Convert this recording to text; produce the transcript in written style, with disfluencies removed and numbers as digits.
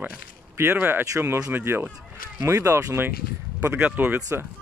Первое, о чем нужно делать. Мы должны подготовиться.